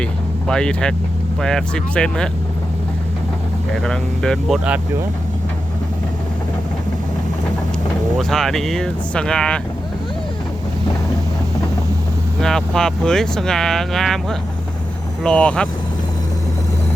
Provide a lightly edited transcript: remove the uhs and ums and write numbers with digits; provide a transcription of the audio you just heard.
ใบแท็ก 80 เซนฮะ แกกำลังเดินบดอัดอยู่ฮะ โอ้ท่านี้สง่า งาพาเผยสง่างามฮะ หล่อครับ